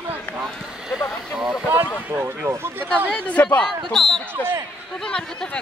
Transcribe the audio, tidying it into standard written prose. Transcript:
Tu, już. Gotowy? Do grania? Seba, to musi być też. Kuby masz gotowego.